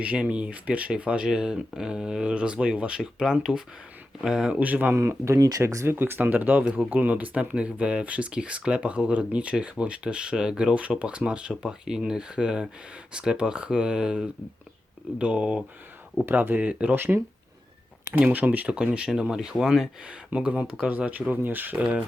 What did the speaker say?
Ziemi w pierwszej fazie rozwoju Waszych plantów. Używam doniczek zwykłych, standardowych, ogólnodostępnych we wszystkich sklepach ogrodniczych, bądź też grow shopach, smart shopach i innych sklepach do uprawy roślin. Nie muszą być to koniecznie do marihuany. Mogę Wam pokazać również.